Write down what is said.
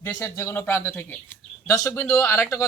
দেশের যে কোনো প্রান্ত থেকে। দর্শকবিন্দু, আরেকটা কথা।